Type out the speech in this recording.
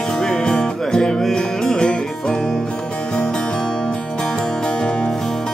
With the heavenly phone.